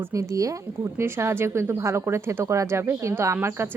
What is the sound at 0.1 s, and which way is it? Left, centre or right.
Speech, right.